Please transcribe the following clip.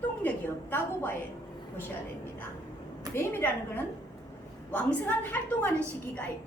활동력이 없다고 보셔야 됩니다. 뱀이라는 거는 왕성한 활동하는 시기가 있고.